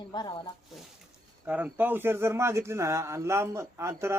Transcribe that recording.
भरावा लागतोय. कारण पावशेर जर मागितली ना आणि लांब अंतर.